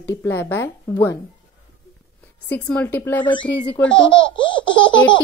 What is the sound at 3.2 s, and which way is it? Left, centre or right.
Speech, left.